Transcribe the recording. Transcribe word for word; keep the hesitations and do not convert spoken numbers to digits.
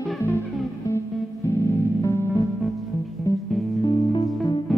(no speech)